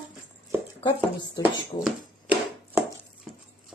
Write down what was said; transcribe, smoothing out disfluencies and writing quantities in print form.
Капусточку.